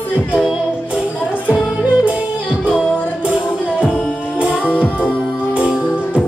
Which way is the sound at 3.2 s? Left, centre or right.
Right.